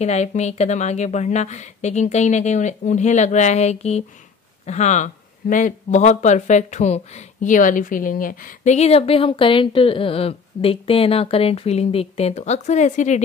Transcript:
Life में एक कदम आगे बढ़ना, लेकिन कहीं ना कहीं उन्हें लग रहा है कि हाँ मैं बहुत परफेक्ट हूँ, ये वाली फीलिंग है। देखिए जब भी हम करंट देखते हैं ना, करंट फीलिंग देखते हैं, तो अक्सर ऐसी रीडिंग।